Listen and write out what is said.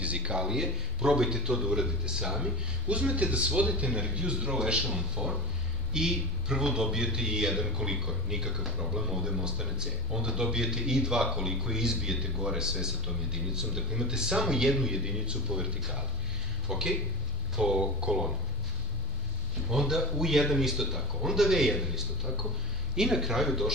Fizikalije, probajte to da uradite sami. Uzmete da svodite na reduced row echelon form i prvo dobijete I1 koliko je, nikakav problem, ovde vam ostane C. Onda dobijete I2 koliko je, izbijete gore sve sa tom jedinicom, dakle imate samo jednu jedinicu po vertikali. Ok? Po koloni. Onda U1 isto tako, onda V1 isto tako i na kraju došli.